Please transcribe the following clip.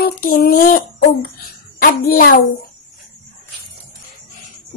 Kini og adlaw.